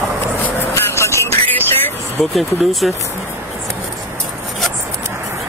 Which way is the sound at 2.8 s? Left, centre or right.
Centre.